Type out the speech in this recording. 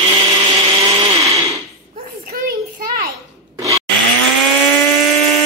Look, it's coming inside.